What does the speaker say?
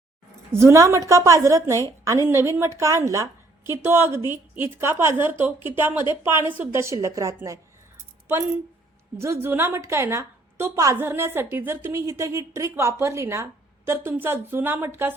जुना मटका पाझरत नाही आणि नवीन मटका आणला की तो अगदी इतका पाझरतो की त्यामध्ये पाणीसुद्धा शिल्लक राहत नाही. पण जो जुना मटका आहे ना, तो पाझरण्यासाठी जर तुम्ही इथं ही ट्रिक वापरली ना, तर तुमचा जुना मटका.